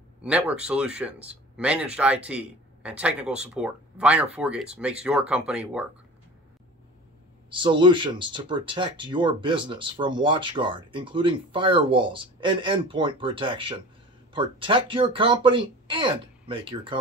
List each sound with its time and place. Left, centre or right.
0.2 s speech: centre
7.4 s speech: centre